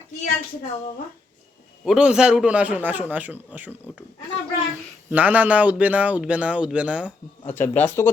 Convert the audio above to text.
কি আছে দাও বাবা। উঠুন স্যার, উঠুন, আসুন আসুন আসুন আসুন, উঠুন। না না না, উঠবে না, উঠবে না, উঠবে না। আচ্ছা, ব্রাশ তো।